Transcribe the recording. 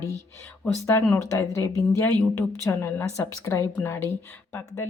ಹೊಸ್ದಾಗಿ ನೋಡ್ತಾ ಇದ್ದರೆ ಬಿಂದ್ಯಾ ಯೂಟ್ಯೂಬ್ ಚಾನಲ್ನ ಸಬ್ಸ್ಕ್ರೈಬ್ ಮಾಡಿ. ಪಕ್ಕದಲ್ಲಿ.